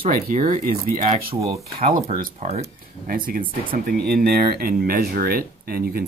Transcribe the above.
This right here is the actual calipers part, right? So you can stick something in there and measure it, and you can